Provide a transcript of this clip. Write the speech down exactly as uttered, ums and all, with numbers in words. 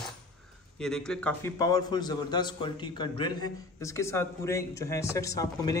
ये देख ले, काफ़ी पावरफुल ज़बरदस्त क्वालिटी का ड्रिल है। इसके साथ पूरे जो है सेट्स आपको मिलेंगे।